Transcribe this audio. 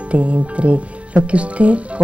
Entre lo que usted